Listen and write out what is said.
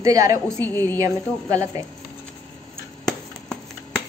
जा रहे हो उसी एरिया में, तो गलत है।